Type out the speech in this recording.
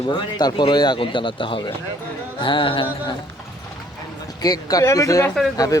তারপরে আগুন জ্বালাতে হবে। হ্যাঁ হ্যাঁ হ্যাঁ, কেক কাটতেছে। হ্যাপি।